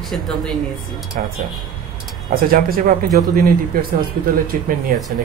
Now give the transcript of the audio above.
সিদ্ধান্তই নিয়েছি। আচ্ছা আচ্ছা, জানতে চাইবো আপনি যতদিন এই ডিপিআরসি হসপিটালে ট্রিটমেন্ট নিয়েছেন,